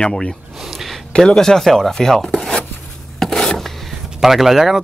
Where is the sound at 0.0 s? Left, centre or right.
Centre.